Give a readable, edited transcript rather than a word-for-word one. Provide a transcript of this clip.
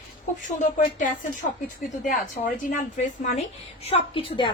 খুব সুন্দর করে ট্যাসেল সবকিছু কিন্তু দেওয়া আছে। অরিজিনাল ড্রেস মানে সবকিছু দেওয়া।